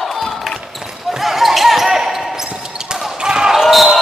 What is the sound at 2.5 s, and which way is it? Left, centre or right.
Basketball bounce, centre.